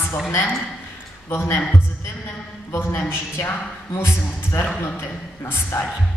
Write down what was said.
Вогнем, вогнем позитивним, вогнем життя мусимо тверднути на сталь.